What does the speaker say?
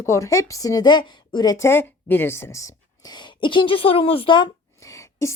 Hepsini de üretebilirsiniz. İkinci sorumuzda.